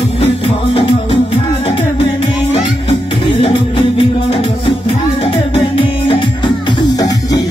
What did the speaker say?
धन उधार देबेनी, ढेर लोग के बिगड़ल सुधार देबेनी।